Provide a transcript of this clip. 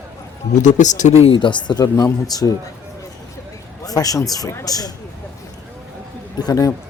বুদাপেস্টের এই রাস্তাটার নাম হচ্ছে ফ্যাশন স্ট্রিট। এখানে।